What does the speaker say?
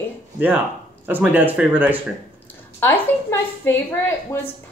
Yeah, that's my dad's favorite ice cream. I think my favorite was